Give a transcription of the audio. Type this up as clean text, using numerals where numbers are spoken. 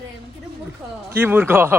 কি মূৰ্খ?